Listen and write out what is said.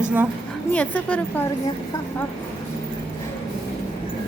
Ні, це перукарня. Ха-ха.